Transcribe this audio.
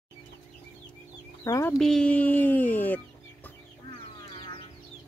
Rabbit.